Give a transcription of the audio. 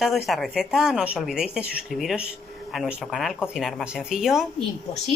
Gustado esta receta, no os olvidéis de suscribiros a nuestro canal Cocinar Más Sencillo. Imposible.